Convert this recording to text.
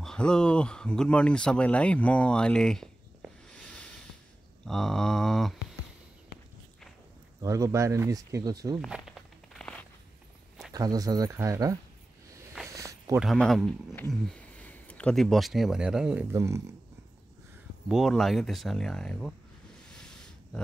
Hello, good morning सबैलाई। म अहिले घरको बाहिर निस्केको छु, खाजासाजा खाएर। कोठामा कति बस्ने भनेर एकदम बोर लाग्यो, त्यस कारणले आएको।